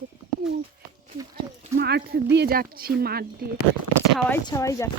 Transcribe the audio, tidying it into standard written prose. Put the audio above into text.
মাঠ দিয়ে যাচ্ছি, মাঠ দিয়ে ছাওয়াই ছাওয়াই যাচ্ছি।